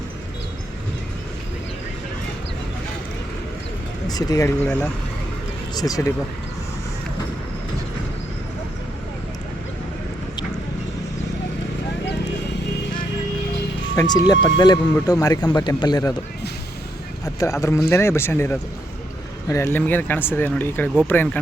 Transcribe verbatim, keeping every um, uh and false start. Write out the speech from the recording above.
City ಗಾಡಿಗಳೆಲ್ಲ Sirsi depot. Friends, ಇಲ್ಲೇ ಪಕ್ಕದಲ್ಲೇ ಬಂದ್ಬಿಟ್ಟು ಮಾರಿಕಾಂಬ ಟೆಂಪಲ್ ಇರೋದು ಹತ್ರ, ಅದ್ರ ಮುಂದೆನೇ ಬಸ್ ಸ್ಟ್ಯಾಂಡ್ ಇರೋದು ನೋಡಿ. ಅಲ್ಲಿ ನಿಮಗೇನು ಕಾಣಿಸ್ತಿದೆ ನೋಡಿ, ಈ ಕಡೆ ಗೋಪುರ ಏನು.